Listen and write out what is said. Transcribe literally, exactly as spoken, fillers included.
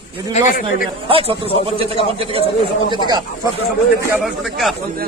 হ্যাঁ, সতেরোশো পঞ্চাশ টাকা, পঞ্চাশ টাকা, সতেরোশো পঞ্চাশ টাকা, সতেরোশো পঞ্চাশ টাকা, আঠারোশো টাকা।